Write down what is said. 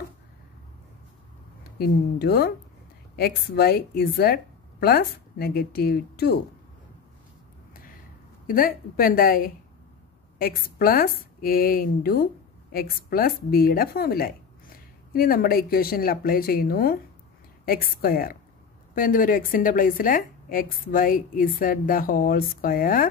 Into x y z plus negative 2. ഇത് ഇപ്പോൾ എന്തായി? X plus a into x plus ബിയുടെ ഫോമിലായി. ഇനി നമ്മുടെ ഇക്വേഷനിൽ അപ്ലൈ ചെയ്യുന്നു. എക്സ് സ്ക്വയർ, ഇപ്പോൾ എന്ത് വരും? എക്സിന്റെ പ്ലേസിൽ x y z the whole square.